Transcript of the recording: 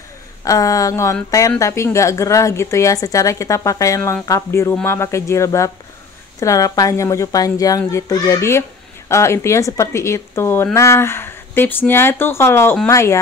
ngonten tapi nggak gerah gitu ya. Secara kita pakaian lengkap di rumah, pakai jilbab, celana panjang, baju panjang gitu. Jadi intinya seperti itu. Nah, tipsnya itu kalau emak ya.